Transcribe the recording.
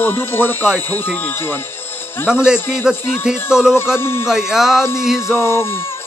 Hnu pawh khan a kai tho thei nih chuan nang leh kei ka tih theih tawh lo a kan ngaih a ni hi zawng.